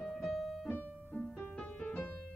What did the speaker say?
(no speech)